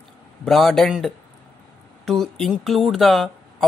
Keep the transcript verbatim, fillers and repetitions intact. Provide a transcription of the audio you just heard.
Broadened to include the.